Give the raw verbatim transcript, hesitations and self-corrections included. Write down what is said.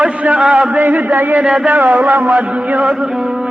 Boşa beyhude yere de ağlama diyorum.